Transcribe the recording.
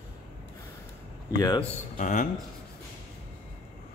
Yes, and?